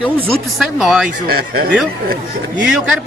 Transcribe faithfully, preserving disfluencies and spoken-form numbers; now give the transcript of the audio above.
Os últimos ser nós, viu? E eu quero